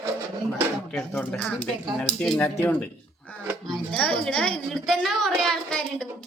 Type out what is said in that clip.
മുട്ട എടുത്തോണ്ട് ഇന്നലത്തെ ഇന്നത്തെയും ഉണ്ട്. ഇവിടെ തന്നെ കൊറേ ആൾക്കാരുണ്ട്.